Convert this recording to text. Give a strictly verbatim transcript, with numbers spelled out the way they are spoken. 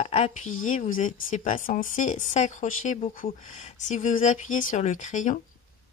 Appuyez, vous êtes, c'est pas censé s'accrocher beaucoup. Si vous appuyez sur le crayon,